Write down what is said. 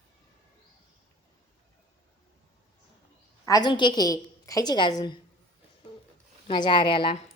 अजून केक आहे, खायची का अजून माझ्या आर्याला?